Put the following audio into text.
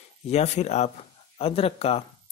या फिर आप अदरक का।